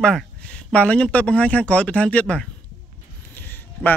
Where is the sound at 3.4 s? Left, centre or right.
Left.